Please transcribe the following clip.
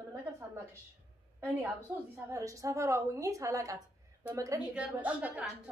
ለመናገር ሳናቅሽ እኔ አብሶ እዚህ ሰፈሯ ሆኜ ሳላቃት በመቅረቤ እጅግ በጣም የሚገርምሽ ነገር አንድ